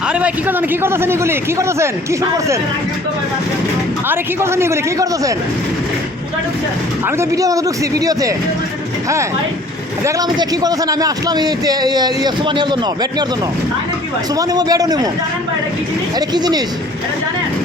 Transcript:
আরে ভাই, কি করতেছেন? কি করতেছেন এগুলি? কি করতেছেন? কি শুরু করছেন? আরে কি করছেন এগুলি? কি করতেছেন? আমি তো ভিডিওর মধ্যে ঢুকছি, ভিডিওতে। হ্যাঁ, দেখলাম যে কি করতেছেন। আমি আসলাম ইয়ে সোফা নেওয়ার জন্য, বেড নেওয়ার জন্য। সোফা নেবো, বেডও নেবো। এটা কি জিনিস?